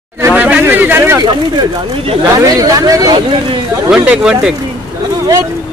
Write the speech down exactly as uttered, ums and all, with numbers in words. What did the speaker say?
One take, one take.